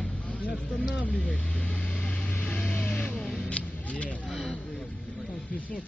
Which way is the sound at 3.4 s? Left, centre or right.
Left.